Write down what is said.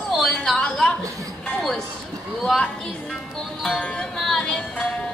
お長おしはいずこの生まれ。